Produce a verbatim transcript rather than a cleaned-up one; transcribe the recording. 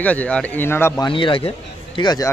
ঠিক আছে? আর এনারা বানিয়ে রাখে, ঠিক আছে? আর।